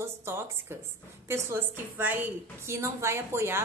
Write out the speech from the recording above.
Tóxicas, pessoas que não vai apoiar.